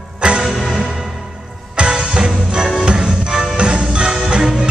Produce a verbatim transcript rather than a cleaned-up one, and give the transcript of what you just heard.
(no speech)